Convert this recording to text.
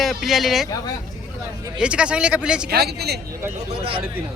पिले आलेले आहेत. याची काय सांगले का पिल्याची?